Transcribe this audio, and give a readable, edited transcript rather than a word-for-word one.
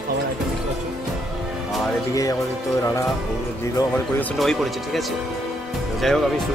খাবার আইটেম দেখতে পাচ্ছ। আর এদিকে আমাদের তো রানা দিল, আমাদের পরিবেশনটা ওই করেছে, ঠিক আছে। তো যাই হোক, আমি।